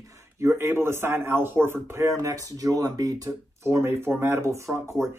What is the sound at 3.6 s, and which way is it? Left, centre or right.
Speech, right.